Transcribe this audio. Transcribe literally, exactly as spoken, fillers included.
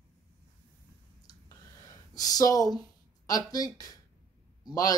So I think my